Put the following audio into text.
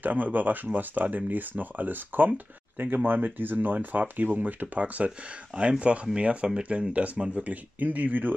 Da mal überraschen, was da demnächst noch alles kommt. Ich denke mal, mit dieser neuen Farbgebung möchte Parkside einfach mehr vermitteln, dass man wirklich individuell